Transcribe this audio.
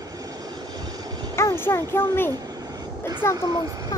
Oh, he's trying to kill me. It's not the most.